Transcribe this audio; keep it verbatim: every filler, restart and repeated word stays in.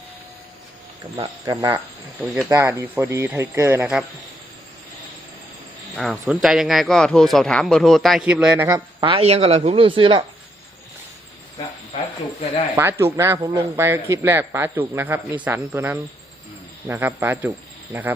กระบะกระบะโตโยต้า ดี โฟร์ ดี ไทเกอร์นะครับ อ่าสนใจยังไงก็โทรสอบถามเบอร์โทรใต้คลิปเลยนะครับป๋าเอียงกันเลยผมลืมซื้อแล้ว ปลาจุกก็ได้ ป๋าจุกนะ ผมลงไปคลิปแรกป๋าจุกนะครับนิสสันตัวนั้น นะครับป๋าจุกนะครับ